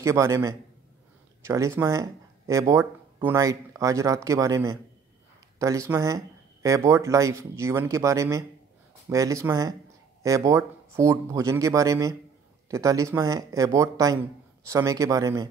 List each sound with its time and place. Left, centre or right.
0.0 s speech: centre